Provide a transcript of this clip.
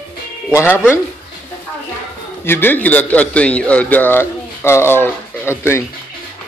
What happened? You did get a thing. A thing.